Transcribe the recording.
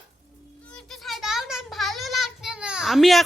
তুমি একটু খাই দাও না, ভালো লাগছে না। আমি।